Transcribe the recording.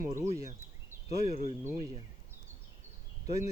Мурує, той руйнує, той не.